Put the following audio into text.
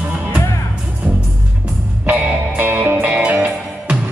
(no speech)